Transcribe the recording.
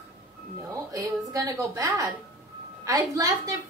No, it was gonna go bad. I've left it.